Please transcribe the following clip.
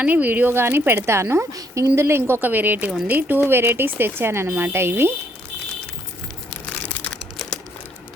Video కానీ పెడతాను. ఇందులో ఇంకొక వెరైటీ ఉంది. 2 వెరైటీస్ తెచ్చాను అనమాట ఇవి.